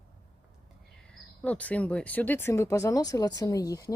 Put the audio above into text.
Ну, цимби. Сюди цимби позаносила, це не їхнє.